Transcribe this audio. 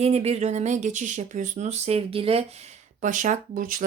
Yeni bir döneme geçiş yapıyorsunuz sevgili Başak Burçları.